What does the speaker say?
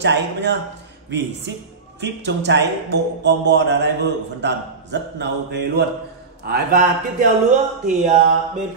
Cháy các bác nhá, vỉ ship phíp chống cháy, bộ combo driver của phân tần rất là ok luôn. Đấy, và tiếp theo nữa thì bên.